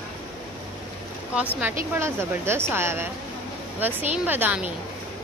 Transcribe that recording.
Cosmetic बड़ा ज़बरदस्त आया हुआ है। वसीम बादामी।